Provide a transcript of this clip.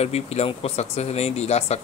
भी फिल्म को सक्सेस नहीं दिला सका।